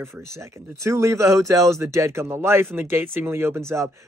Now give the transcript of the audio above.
For a second. The two leave the hotel as the dead come to life and the gate seemingly opens up.